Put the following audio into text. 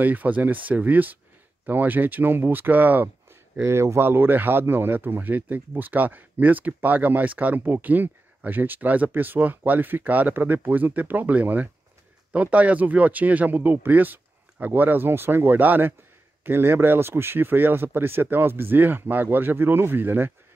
Aí fazendo esse serviço. Então a gente não busca o valor errado não, né, turma? A gente tem que buscar, mesmo que paga mais caro um pouquinho, a gente traz a pessoa qualificada para depois não ter problema, né? Então tá aí as noviotinhas, já mudou o preço. Agora elas vão só engordar, né? Quem lembra elas com chifre aí, elas apareciam até umas bezerras, mas agora já virou novilha, né?